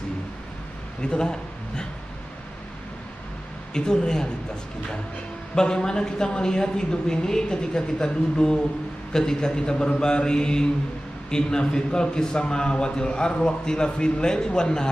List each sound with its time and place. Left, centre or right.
1.0 s a man's voice: centre
3.7 s a man's voice: centre
5.5 s a man's voice: centre